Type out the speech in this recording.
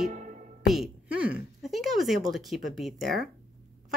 Beat. I think I was able to keep a beat there.